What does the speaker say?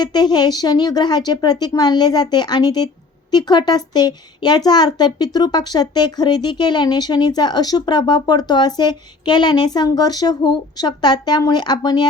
तेल हे शनी ग्रहाचे प्रतीक मानले जाते आणि ते तिखट असते. याचा अर्थ पितृपक्षात ते खरेदी केल्याने शनीचा अशुभ प्रभाव पडतो. असे केल्याने संघर्ष होऊ शकतात. त्यामुळे आपण या.